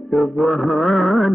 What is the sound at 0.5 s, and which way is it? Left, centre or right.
Music, centre.